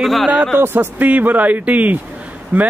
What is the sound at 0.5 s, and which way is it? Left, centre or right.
A man's voice, right.